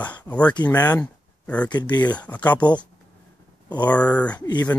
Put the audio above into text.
A working man, or it could be a couple, or even